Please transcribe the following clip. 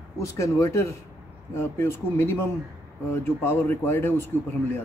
उस कन्वर्टर पे उसको मिनिमम जो पावर रिक्वायर्ड है उसके ऊपर हम ले आते हैं।